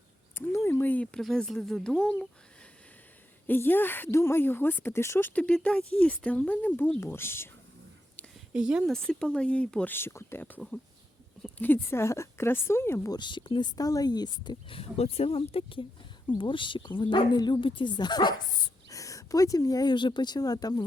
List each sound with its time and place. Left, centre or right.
0.5 s a sound: left
1.1 s a woman's voice: centre
3.4 s speech: left
5.3 s speech: centre
7.0 s speech: left
8.5 s speech: centre
8.9 s speech: centre
9.9 s speech: left
11.4 s speech: left
13.1 s speech: left
16.4 s speech: left
18.9 s speech: left